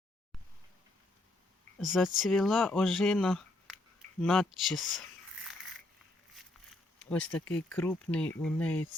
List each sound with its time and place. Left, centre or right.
1.8 s speech: centre
7.1 s speech: centre